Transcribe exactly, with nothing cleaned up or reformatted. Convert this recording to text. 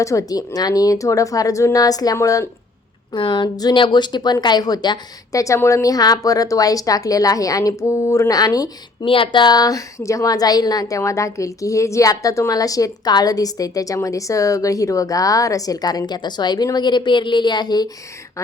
होती आणि थोडंफार जुनं असल्यामुळं जुन्या गोष्टी पण काय होत्या, त्याच्यामुळं मी हा परत वाईस टाकलेला आहे. आणि पूर्ण आणि मी आता जेव्हा जाईल ना तेव्हा दाखवेल की हे जे आता तुम्हाला शेत काळं दिसतंय त्याच्यामध्ये सगळं हिरवंगार असेल, कारण की आता सोयाबीन वगैरे पेरलेली आहे.